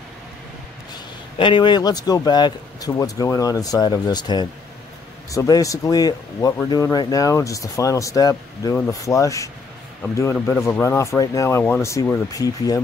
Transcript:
Anyway, let's go back to what's going on inside of this tent. So basically, what we're doing right now, just the final step, doing the flush. I'm doing a bit of a runoff right now. I want to see where the ppm